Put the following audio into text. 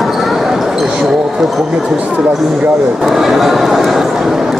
Je suis rentré au premier truc, c'était la ligne.